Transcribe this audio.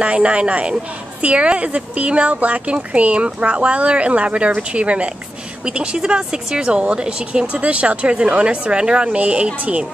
999. Sierra is a female black and cream Rottweiler and Labrador Retriever mix. We think she's about 6 years old, and she came to the shelter as an owner surrender on May 18th.